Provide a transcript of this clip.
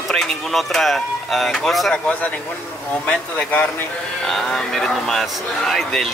No trae ninguna otra cosa. Otra cosa, ningún aumento de carne. Ah, miren nomás. Ay,